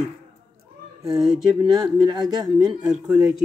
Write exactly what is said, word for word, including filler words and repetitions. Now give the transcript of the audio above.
جبنا ملعقة من الكولاجين.